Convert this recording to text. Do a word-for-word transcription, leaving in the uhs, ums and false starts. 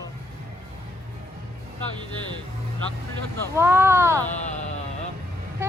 딱 이제 lock 풀렸나 봐. 와. 아.